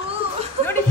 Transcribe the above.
ನೋಡಿ.